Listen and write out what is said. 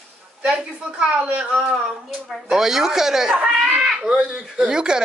Thank you for calling. Or you could have.